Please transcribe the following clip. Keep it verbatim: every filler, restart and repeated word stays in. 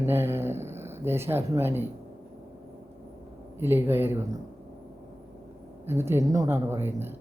പിന്നെ ദേശാഭിമാനി ഇതിലേക്ക് കയറി വന്നു. എന്നിട്ട് എന്നോടാണ് പറയുന്നത്.